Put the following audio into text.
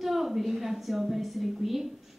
Vi ringrazio per essere qui.